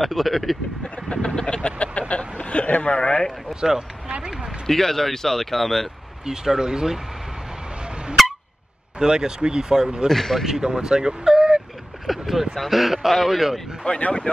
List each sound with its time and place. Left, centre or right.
0.0 s speech: centre
1.0 s speech: left
3.4 s speech: centre
4.6 s speech: centre
6.2 s speech: centre
8.2 s a sound: centre
9.0 s speech: centre
10.0 s speech: centre
10.4 s speech: centre
12.1 s speech: centre
13.8 s speech: left